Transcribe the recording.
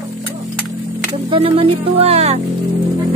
Ganda naman ito ah.